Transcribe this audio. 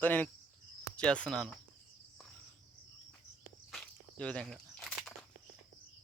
నేను చేస్తున్నాను ఈ విధంగా.